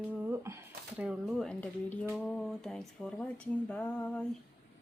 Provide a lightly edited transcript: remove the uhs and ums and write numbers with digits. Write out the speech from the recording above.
ഇത്രയേ ഉള്ളൂ എന്റെ video. Thanks for watching. Bye.